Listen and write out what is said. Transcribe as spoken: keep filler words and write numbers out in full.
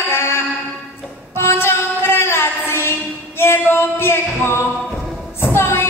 Pociąg relacji, niebo, piekło. Stoi.